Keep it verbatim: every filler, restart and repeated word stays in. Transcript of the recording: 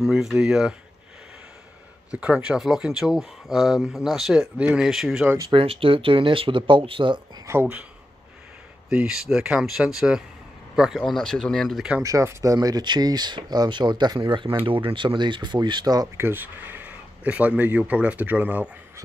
Remove the uh, the crankshaft locking tool, um, and that's it. The only issues I experienced do, doing this were the bolts that hold the, the cam sensor bracket on that sits on the end of the camshaft. They're made of cheese, um, so I definitely recommend ordering some of these before you start, because if like me, you'll probably have to drill them out.